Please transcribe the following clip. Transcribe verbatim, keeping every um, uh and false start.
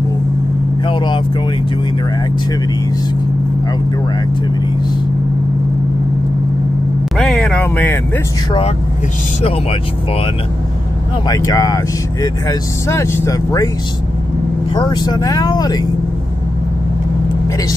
Held off going and doing their activities, outdoor activities. Man, oh man, this truck is so much fun. Oh my gosh, it has such the race personality. It is.